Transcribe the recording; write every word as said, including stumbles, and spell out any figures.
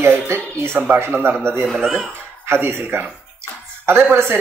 ആയിട്ട് ഈ സംഭാഷണം നടന്നത് എന്നുള്ളത് ഹദീസിൽ കാണാം. അതേപോലെ.